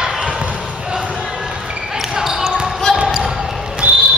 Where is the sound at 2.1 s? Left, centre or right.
Centre.